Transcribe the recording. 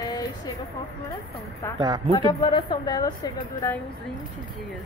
E chega com a floração, tá? Tá, muito. Só que a floração dela chega a durar uns 20 dias.